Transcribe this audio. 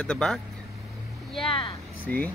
At the back? Yeah. See?